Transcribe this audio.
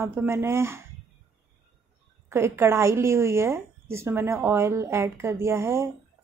यहाँ पे मैंने एक कढ़ाई ली हुई है जिसमें मैंने ऑयल ऐड कर दिया है।